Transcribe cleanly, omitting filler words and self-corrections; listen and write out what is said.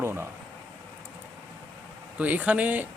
না। তো এখানে।